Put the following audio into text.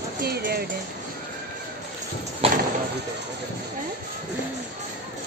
Değil öyle.